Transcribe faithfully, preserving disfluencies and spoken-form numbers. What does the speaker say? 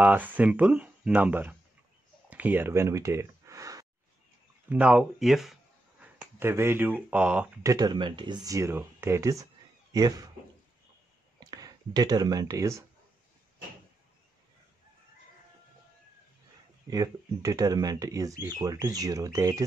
A simple number here when we take. Now if the value of determinant is zero, that is if determinant is if determinant is equal to zero, that is.